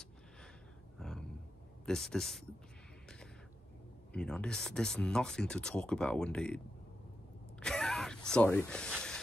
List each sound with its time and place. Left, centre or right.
0.9 s a sound: centre
1.9 s speech: centre
4.1 s speech: centre
7.6 s gasp: centre